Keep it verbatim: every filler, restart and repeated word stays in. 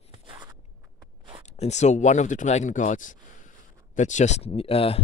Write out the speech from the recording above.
And so one of the dragon gods that just uh,